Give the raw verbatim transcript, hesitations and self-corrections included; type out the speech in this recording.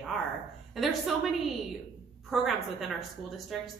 Are. And there's so many programs within our school district.